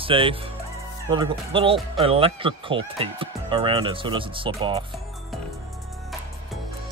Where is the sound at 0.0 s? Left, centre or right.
Centre.